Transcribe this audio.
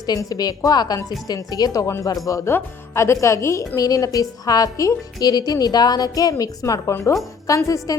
ಬೇಕೋ ಆ ಕನ್ಸಿಸ್ಟೆನ್ಸಿಗೆ ತೊಗೊಂಡು ಬರ್ಬೋದು. ಅದಕ್ಕಾಗಿ ಮೀನಿನ ಪೀಸ್ ಹಾಕಿ ಈ ರೀತಿ ನಿಧಾನಕ್ಕೆ ಮಿಕ್ಸ್ ಮಾಡಿಕೊಂಡು ಕನ್ಸಿಸ್ಟೆನ್ಸಿ.